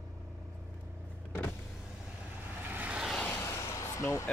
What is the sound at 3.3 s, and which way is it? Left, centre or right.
Vehicle, left.